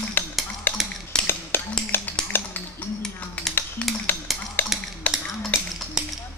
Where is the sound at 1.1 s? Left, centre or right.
Centre.